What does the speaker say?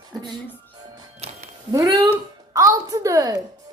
Durum 6-4.